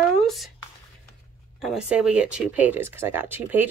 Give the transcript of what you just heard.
I'm going to say we get 2 pages because I got 2 pages.